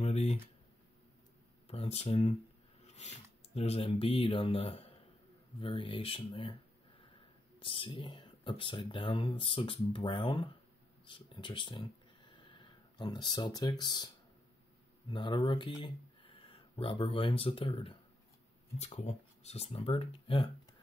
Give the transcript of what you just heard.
Dinwiddie, Brunson. There's Embiid on the variation there. Let's see. Upside down. This looks brown. It's interesting. On the Celtics. Not a rookie. Robert Williams III. That's cool. Is this numbered? Yeah.